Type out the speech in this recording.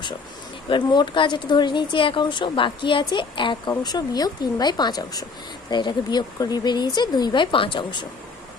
এবার মোট কাজ এটা ধরে নিয়েছি এক অংশ, বাকি আছে এক অংশ বিয়োগ 3/5 অংশ, তাই এটাকে বিয়োগ করে বেরিয়েছে 2/5 অংশ।